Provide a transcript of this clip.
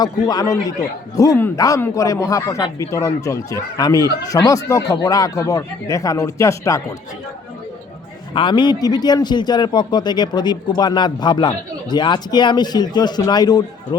খুব আনন্দিত, ধুমধাম করে মহাপ্রসাদ বিতরণ চলছে। আমি সমস্ত খবরাখবর দেখানোর চেষ্টা করছি। আমি টিভিটেন শিলচরের পক্ষ থেকে প্রদীপ কুমার নাথ ভাবলাম যে আজকে আমি শিলচর সোনাই রোড।